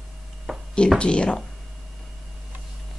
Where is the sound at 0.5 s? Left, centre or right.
Centre.